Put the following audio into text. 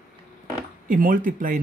I-multiply.